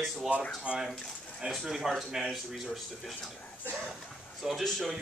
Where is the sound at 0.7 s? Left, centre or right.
Centre.